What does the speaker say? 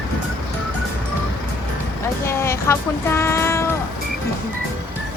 โอเค ขอบคุณเจ้า